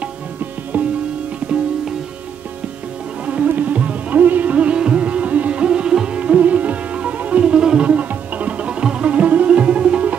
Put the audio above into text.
(no speech)